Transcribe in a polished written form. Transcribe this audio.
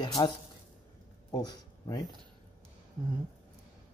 The husk off, right? Mm-hmm.